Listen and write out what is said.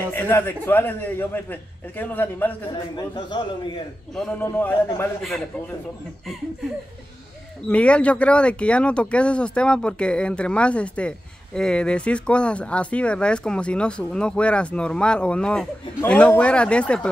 Es asexuales, es que hay unos animales que se reproducen. Solo, Miguel. No, hay animales que se reproducen solo. Miguel, yo creo de que ya no toques esos temas porque entre más decís cosas así, ¿verdad? Es como si no fueras normal o no, y no fueras de este planeta.